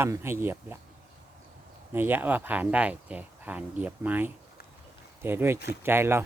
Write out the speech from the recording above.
ำให้เหยียบละ นัยยะว่าผ่านได้แต่ผ่านเหยียบไม้ แต่ด้วยจิตใจเรา